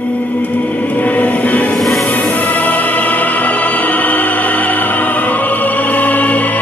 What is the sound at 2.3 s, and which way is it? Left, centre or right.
Music, left.